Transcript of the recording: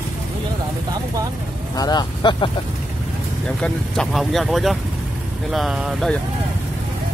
Bây giờ nó 18 không bán. À đây à. Em cân chọc hồng nha các bác nhá. Nên là đây.